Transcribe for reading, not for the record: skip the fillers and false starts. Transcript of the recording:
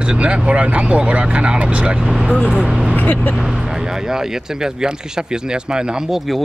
Sind, ne? Oder in Hamburg oder keine Ahnung, bis gleich. Irgendwo. Ja, jetzt sind wir haben es geschafft. Wir sind erstmal in Hamburg. Wir holen